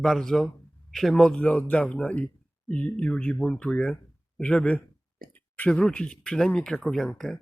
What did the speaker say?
Bardzo się modlę od dawna i ludzi buntuję, żeby przywrócić przynajmniej krakowiankę.